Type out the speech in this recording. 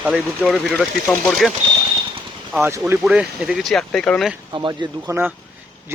তাহলেই বুঝতে পারবে ভিডিওটা কী সম্পর্কে। আজ উলিপুরে এসে গেছি একটাই কারণে, আমার যে দুখানা।